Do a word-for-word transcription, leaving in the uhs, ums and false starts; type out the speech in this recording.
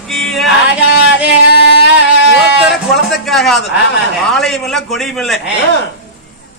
ஆகாதே. கோத்தர குளத்துக்காகாது. ஆமாங்க. மாலையும் இல்ல கொடியும் இல்ல. ஆ.